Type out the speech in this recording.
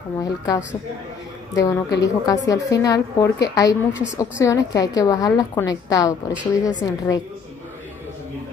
Como es el caso de uno que elijo casi al final, porque hay muchas opciones que hay que bajarlas conectado, por eso dice sin red.